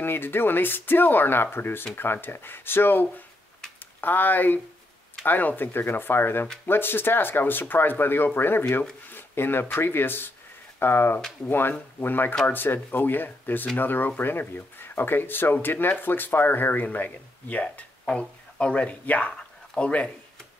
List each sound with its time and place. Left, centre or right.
0.0 s speech: left; by 20.1 s centre